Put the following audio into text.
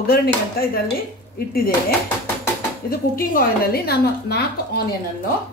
ಒಗ್ಗರಣೆಗಂತ ಇದರಲ್ಲಿ ಇಟ್ಟಿದ್ದೇನೆ. ಇದು ಕುಕ್ಕಿಂಗ್ ಆಯಿಲಲ್ಲಿ ನಾನು 4 ಆನಿಯನನ್ನು.